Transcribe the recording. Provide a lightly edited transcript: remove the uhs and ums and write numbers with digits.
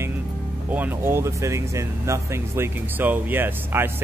On all the fittings and nothing's leaking. So yes, I say.